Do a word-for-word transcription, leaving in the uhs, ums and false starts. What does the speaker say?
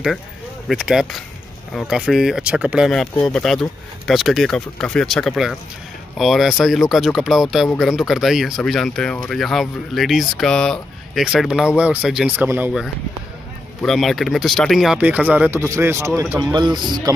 है with cap, काफ़ी अच्छा कपड़ा है, मैं आपको बता दूं टच करके काफ़ी काफ़ी अच्छा कपड़ा है। और ऐसा ये लोग का जो कपड़ा होता है वो गर्म तो करता ही है, सभी जानते हैं। और यहाँ लेडीज़ का एक साइड बना हुआ है और साइड जेंट्स का बना हुआ है पूरा मार्केट में। तो स्टार्टिंग यहाँ पे एक हज़ार है। तो दूसरे स्टोर में कंबल।